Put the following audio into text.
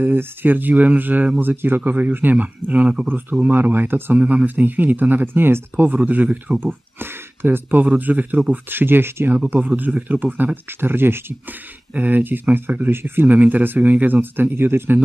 Stwierdziłem, że muzyki rockowej już nie ma, że ona po prostu umarła i to, co my mamy w tej chwili, to nawet nie jest powrót żywych trupów. To jest powrót żywych trupów 30 albo powrót żywych trupów nawet 40. Ci z Państwa, którzy się filmem interesują i wiedzą, co ten idiotyczny